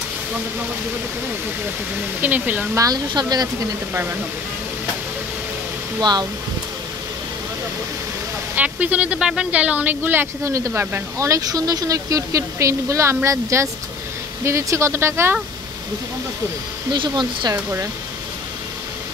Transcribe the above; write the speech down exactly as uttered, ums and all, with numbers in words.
কিনে ফেলুন, বাংলাদেশের সব জায়গা থেকে নিতে পারবেন। ওয়াও, এক পিসও নিতে পারবেন, চাইলে অনেকগুলো একসাথেও নিতে পারবেন। অনেক সুন্দর সুন্দর কিউট কিউট প্রিন্টগুলো আমরা জাস্ট দিয়ে দিচ্ছি কত টাকা? দুশো পঞ্চাশ করে। দুইশো পঞ্চাশ টাকা করে।